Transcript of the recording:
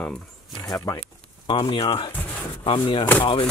I have my Omnia oven.